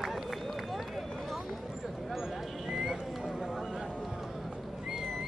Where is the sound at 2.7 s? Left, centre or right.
Right.